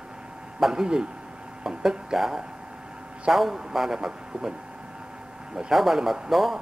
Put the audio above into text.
Bằng cái gì? Bằng tất cả 6 ba la mật của mình. Mà 6 ba la mật đó.